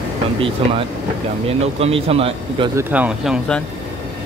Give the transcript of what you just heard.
关闭车门，两边都关闭车门，一个是开往象山。